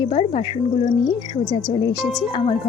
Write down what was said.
এবার বাসনগুলো নিয়ে সোজা চলে এসেছি আমার ঘরে।